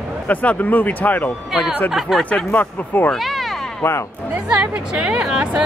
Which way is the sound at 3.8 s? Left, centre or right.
Left.